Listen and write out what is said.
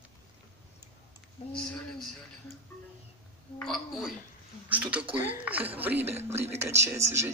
Взяли, взяли. А, ой, что такое? Время кончается, Жень.